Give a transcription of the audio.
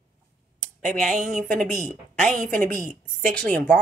Baby, I ain't finna be sexually involved.